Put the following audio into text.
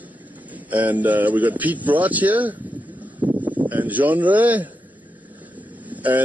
And we've got Pete Braat here and Jean Ray.